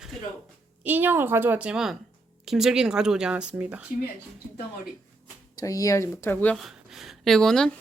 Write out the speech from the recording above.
들어. 인형을 가져왔지만 김슬기는 가져오지 않았습니다. 짐이야, 짐 덩어리. 저 이해하지 못하고요. 이거는.